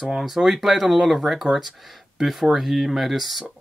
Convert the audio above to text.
So on. So he played on a lot of records before he made his